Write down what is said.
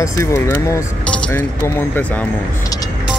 Así volvemos en cómo empezamos.